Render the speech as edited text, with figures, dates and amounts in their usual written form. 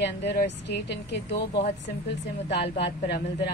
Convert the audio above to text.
अंदर और स्टेट इनके दो बहुत सिंपल से मुतालबात पर अमल।